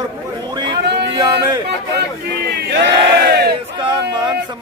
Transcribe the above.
पूरी दुनिया में देश का मान।